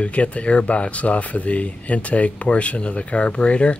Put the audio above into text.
Get the airbox off of the intake portion of the carburetor.